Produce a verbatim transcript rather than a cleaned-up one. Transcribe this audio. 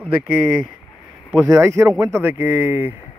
De que, pues de ahí se dieron cuenta de que.